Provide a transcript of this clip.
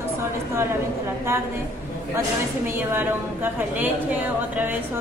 Soles toda la venta de la tarde, otra vez se me llevaron caja de leche, otra vez.